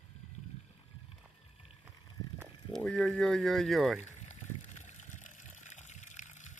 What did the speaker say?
Ой-ой-ой-ой-ой.